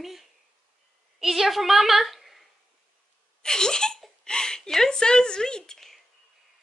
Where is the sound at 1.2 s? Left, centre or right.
Centre.